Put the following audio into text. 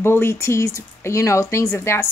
Bullied, teased, you know, things of that